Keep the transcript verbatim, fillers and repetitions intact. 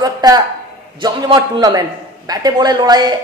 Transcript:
একটা জমজমাট টুর্নামেন্ট, ব্যাটে বলে লড়াইয়ে।